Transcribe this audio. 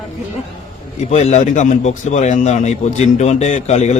ഇപ്പോൾ എല്ലാവരും കമന്റ് ബോക്സിൽ പറയുന്നതാണ്, ഇപ്പോൾ ജിന്റോന്റെ കളികൾ.